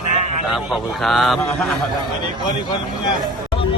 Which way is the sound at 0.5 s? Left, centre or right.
Centre.